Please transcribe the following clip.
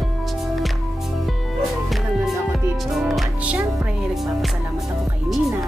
Gandang-ganda ako dito. At syempre, nagpapasalamat ako kay Nina.